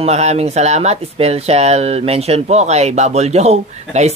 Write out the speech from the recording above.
Maraming salamat. Special mention po kay Bubble Joe, kay